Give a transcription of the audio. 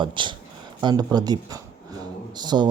And Pradeep. So.